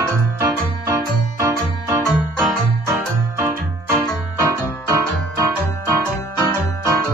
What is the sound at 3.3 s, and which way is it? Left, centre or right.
Music, right.